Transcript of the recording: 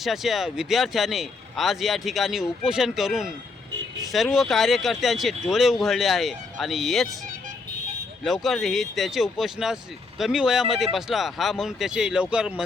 वर्षाच्या विद्यार्थ्याने आज या ठिकाणी उपोषण करून सर्व कार्यकर्त्यांचे डोळे उघडले आहे आणि हेच लवकर हे त्याचे उपोषणास कमी वयामध्ये बसला हा म्हणून त्याचे लवकर.